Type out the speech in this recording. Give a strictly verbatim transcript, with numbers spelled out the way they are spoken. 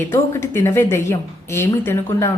ఏదో ఒకటి తినవే దెయ్యం, ఏమీ తినకుండా.